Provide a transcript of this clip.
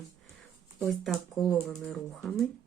Ось так коловими рухами.